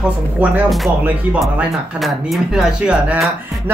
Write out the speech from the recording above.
พอสมควรนะครับผมบอกเลยคีย์บอร์ดอะไรหนักขนาดนี้ไม่น่าเชื่อนะฮะ